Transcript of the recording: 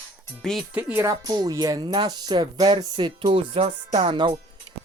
Bity i rapuje, nasze wersy tu zostaną.